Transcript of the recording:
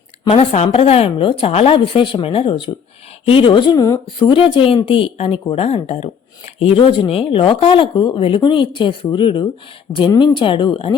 మన సాంప్రదాయంలో చాలా విశేషమైన రోజు. ఈ రోజును సూర్య జయంతి అని కూడా అంటారు. ఈ రోజునే లోకాలకు వెలుగుని ఇచ్చే సూర్యుడు జన్మించాడు అని.